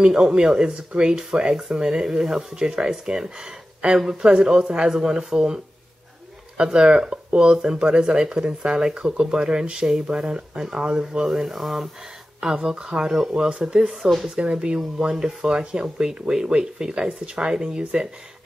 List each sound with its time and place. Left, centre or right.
0.2 s speech: right
0.5 s speech: centre
12.4 s speech: right